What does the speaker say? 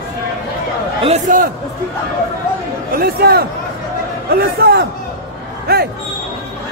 Alyssa! Alyssa! Alyssa! Hey!